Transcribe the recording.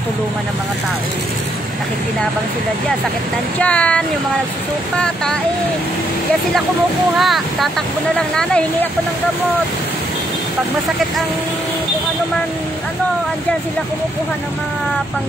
Tulungan ng mga tao. Nakikinabang sila diyan. Sakit ng tiyan, yung mga nagsusuka, tae. Yan sila kumukuha. Tatakbo na lang, nanay, hingi ako ng gamot. Pag masakit ang kung ano man, ano, andyan sila kumukuha ng mga pang.